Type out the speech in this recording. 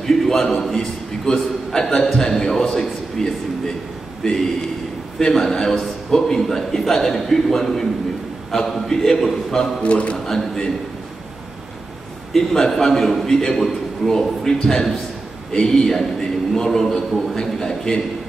Build one of these because at that time we are also experiencing the famine. I was hoping that if I can build one windmill, I could be able to pump water and then in my family will be able to grow 3 times a year and then will no longer go hungry again.